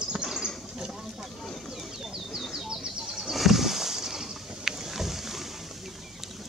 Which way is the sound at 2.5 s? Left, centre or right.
Centre.